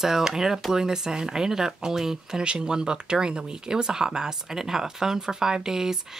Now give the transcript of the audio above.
So I ended up gluing this in. I ended up only finishing one book during the week. It was a hot mess. I didn't have a phone for 5 days.